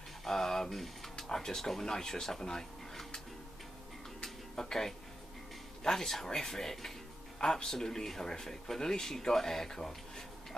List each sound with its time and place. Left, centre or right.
0.2 s a sound: centre
1.9 s speech: left
4.2 s tick-tock: centre
5.9 s speech: centre